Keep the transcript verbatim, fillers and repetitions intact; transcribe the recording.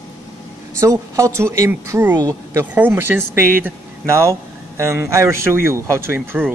So how to improve the whole machine speed? Now, um, I will show you how to improve.